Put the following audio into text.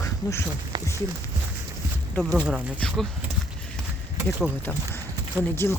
Ну що, усім доброго раночку. Якого там? Понеділка.